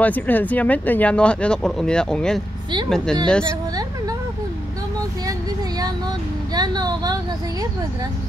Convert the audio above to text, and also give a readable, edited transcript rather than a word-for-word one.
Simple y sencillamente ya no vas a tener oportunidad con él. Sí, ¿me entendés? De joderme, no, no, si él dice ya no vamos a seguir, pues gracias.